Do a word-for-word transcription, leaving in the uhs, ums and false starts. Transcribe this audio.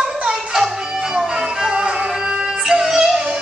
對同。